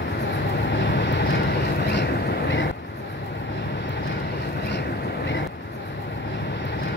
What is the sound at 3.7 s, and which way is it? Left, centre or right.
Vehicle, left.